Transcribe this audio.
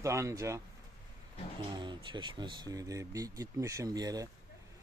Anca. Ha, çeşme suyu diye bir gitmişim bir yere.